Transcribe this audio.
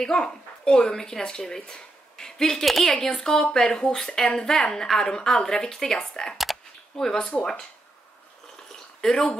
Igång. Oj, vad mycket ni har skrivit. Vilka egenskaper hos en vän är de allra viktigaste? Oj, vad svårt.